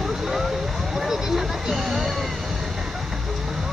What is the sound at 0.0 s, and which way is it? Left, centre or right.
Vehicle, centre.